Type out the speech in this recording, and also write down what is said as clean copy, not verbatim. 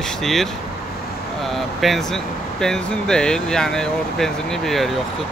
İşləyir. Benzin deyil, yəni orada benzinli bir yer yoxdur.